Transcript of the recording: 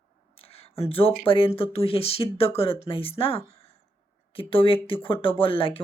आणि जोपर्यंत तू हे सिद्ध करत नाहीस ना की तो व्यक्ती खोटं बोलला.